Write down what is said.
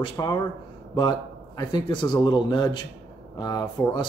Horsepower, but I think this is a little nudge for us.